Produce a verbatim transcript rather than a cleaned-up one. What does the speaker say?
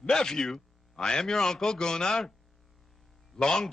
Nephew? I am your uncle, Gunnar. Long.